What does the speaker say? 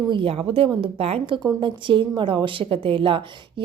ನೀವು ಯಾವುದೇ ಒಂದು ಬ್ಯಾಂಕ್ ಅಕೌಂಟ್ನ ಚೇಂಜ್ ಮಾಡೋ ಅವಶ್ಯಕತೆ ಇಲ್ಲ.